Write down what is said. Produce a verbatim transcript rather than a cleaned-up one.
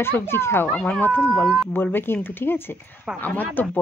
সবজি খাও আমার মতন বলবে কিন্তু, ঠিক আছে? আমার তো।